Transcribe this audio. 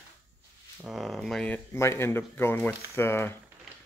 Might end up going with